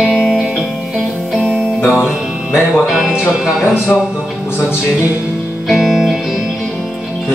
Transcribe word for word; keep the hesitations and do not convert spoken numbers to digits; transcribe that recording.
너는 매번 아닌 척하면서도 웃었지.